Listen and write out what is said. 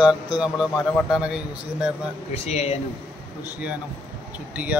കാലത്ത് നമ്മൾ മരം വെട്ടാനൊക്കെ യൂസ് ചെയ്തിട്ടുണ്ടായിരുന്ന കൃഷി ചെയ്യാനും ചുറ്റിക.